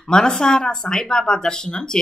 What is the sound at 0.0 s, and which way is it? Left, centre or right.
A woman's voice, centre.